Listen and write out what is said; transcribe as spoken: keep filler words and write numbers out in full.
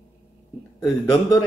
런던에.